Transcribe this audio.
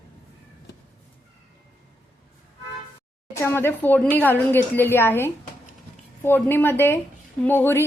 त्याच्यामध्ये फोडणी घालून घेतलेली आहे. फोडणीमध्ये मोहरी.